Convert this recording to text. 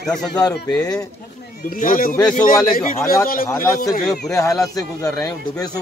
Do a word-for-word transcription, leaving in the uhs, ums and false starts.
दस हजार रुपये जो डूबे सो वाले जो हालात हालात से जो है बुरे हालात से गुजर रहे हैं, डूबे सो।